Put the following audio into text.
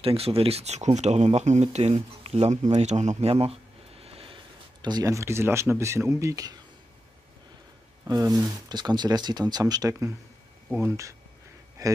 Ich denke, so werde ich es in Zukunft auch immer machen mit den Lampen, wenn ich da noch mehr mache, dass ich einfach diese Laschen ein bisschen umbiege. Das Ganze lässt sich dann zusammenstecken und hält.